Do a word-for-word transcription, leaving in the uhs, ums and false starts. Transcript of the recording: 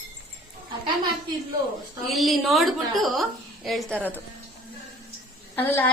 ಹಠ ಮಾಡ್ತಿದ್ಲು. ಇಲ್ಲಿ ನೋಡ್ಬಿಟ್ಟು ಹೇಳ್ತಾರದು. ಅದ್ರಲ್ಲಿ.